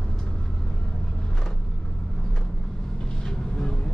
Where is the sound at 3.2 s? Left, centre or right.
Left.